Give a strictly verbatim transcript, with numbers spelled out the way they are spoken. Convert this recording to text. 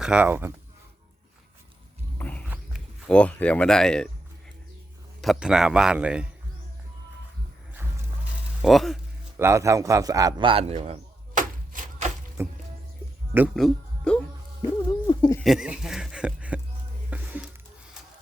ข้าวครับ โอ้ยังไม่ได้ พัฒนาบ้านเลย โอ้เราทำความสะอาดบ้านอยู่ครับ ดูดูดูดูดู